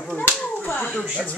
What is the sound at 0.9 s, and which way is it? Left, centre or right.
Speech, centre.